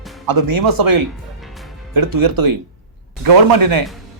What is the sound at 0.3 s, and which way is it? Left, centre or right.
A man's voice, right.